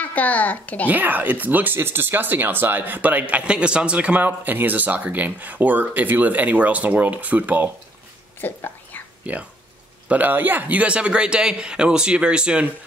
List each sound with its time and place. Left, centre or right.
0.0 s a child's voice: left
0.8 s speech: right
8.4 s whispering: left
9.2 s speech: centre